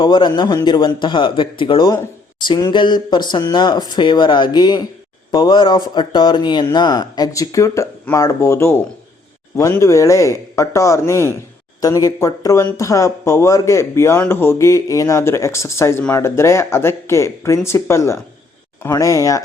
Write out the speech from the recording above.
ಪವರನ್ನು ಹೊಂದಿರುವಂತಹ ವ್ಯಕ್ತಿಗಳು single ಪರ್ಸನ್ನ favour ಆಗಿ ಪವರ್ ಆಫ್ ಅಟಾರ್ನಿಯನ್ನು ಎಕ್ಸಿಕ್ಯೂಟ್ ಮಾಡ್ಬೋದು. ಒಂದು ವೇಳೆ ಅಟಾರ್ನಿ ತನಗೆ ಕೊಟ್ಟಿರುವಂತಹ ಪವರ್ಗೆ ಬಿಯಾಂಡ್ ಹೋಗಿ ಏನಾದರೂ ಎಕ್ಸರ್ಸೈಸ್ ಮಾಡಿದ್ರೆ ಅದಕ್ಕೆ ಪ್ರಿನ್ಸಿಪಲ್ ಹೊಣೆ.